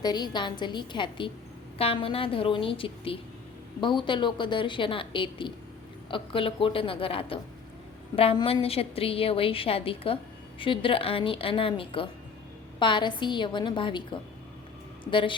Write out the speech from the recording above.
तरी गाजली ख्याती कामना धरोनी चित्ती. बहुत लोक दर्शना येती अक्कलकोट नगरात. ब्राह्मण क्षत्रिय वैश्यादिक शूद्र आणि अनामिक पारसी यवन भाविक.